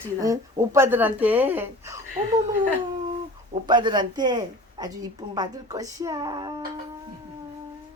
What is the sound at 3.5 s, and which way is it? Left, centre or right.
A woman's voice, centre.